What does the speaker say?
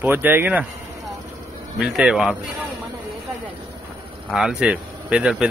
पहुंच जाएगी ना, मिलते हैं वहां पे। हाल से पैदल पैदल।